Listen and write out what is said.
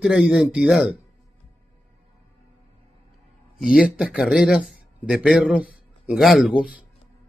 Identidad. Y estas carreras de perros galgos.